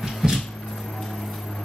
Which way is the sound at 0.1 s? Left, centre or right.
Centre.